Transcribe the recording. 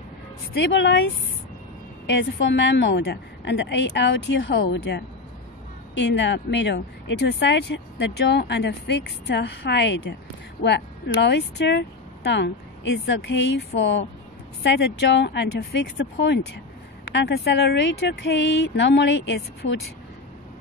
Stabilize is for man mode and ALT hold in the middle. It will set the drone and fixed height. Where lowest down is the key for set drone and fixed point. Accelerator key normally is put.